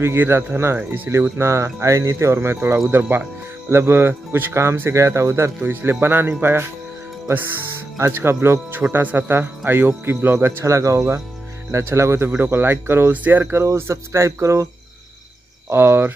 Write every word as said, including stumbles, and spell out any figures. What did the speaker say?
भी गिर रहा था ना, इसलिए उतना आए नहीं थे। और मैं थोड़ा उधर मतलब कुछ काम से गया था उधर, तो इसलिए बना नहीं पाया। बस आज का ब्लॉग छोटा सा था। I hope कि ब्लॉग अच्छा लगा होगा। एंड अच्छा लगा तो वीडियो को लाइक करो, शेयर करो, सब्सक्राइब करो और।